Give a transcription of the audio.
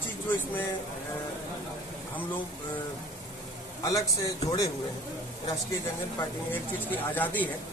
चीज जो इसमें हम लोग अलग से जोड़े हुए हैं राष्ट्रीय जनजन पार्टी में, एक चीज की आज़ादी है।